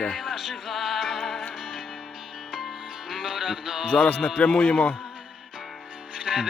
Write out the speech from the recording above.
Зараз ми прямуємо.